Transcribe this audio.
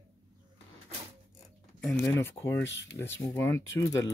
And then, of course, let's move on to the